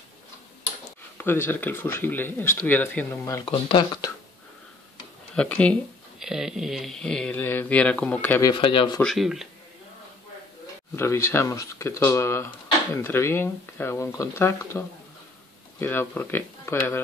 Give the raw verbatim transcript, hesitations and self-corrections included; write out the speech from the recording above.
Puede ser que el fusible estuviera haciendo un mal contacto aquí eh, y, y le diera como que había fallado el fusible. Revisamos que todo entre bien, que haga buen contacto. Cuidado porque puede haber